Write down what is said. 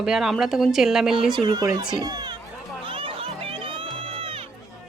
আর আমরা তখন চেল্লামেল্লি শুরু করেছি।